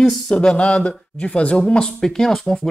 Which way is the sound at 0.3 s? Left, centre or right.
Centre.